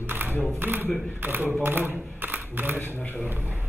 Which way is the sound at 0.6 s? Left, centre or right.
Right.